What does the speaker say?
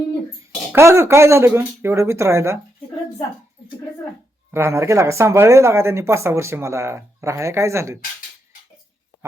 का ग, काय झालं ग एवढं वितरायला? तिकडेच जा, तिकडेच राह. राहणार केला का? सांभाळले लागा त्यांनी 5-6 वर्ष मला. राहाय काय झालं?